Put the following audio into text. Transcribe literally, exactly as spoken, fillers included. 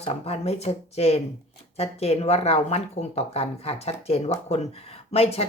สัมพันธ์ไม่ชัดเจน ชัดเจนว่าเรามั่นคงต่อกันค่ะ ชัดเจนว่าคนไม่ชัด